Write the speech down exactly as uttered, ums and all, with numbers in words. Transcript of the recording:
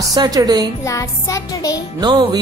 Saturday. Last Saturday. No, we.